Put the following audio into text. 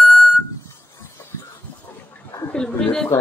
On fait le bruit.